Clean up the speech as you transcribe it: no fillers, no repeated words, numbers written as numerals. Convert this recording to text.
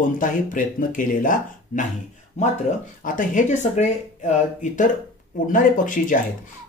कोणताही प्रयत्न केलेला नाही. मात्र आता हे जे सगळे इतर उडणारे पक्षी जे आहेत.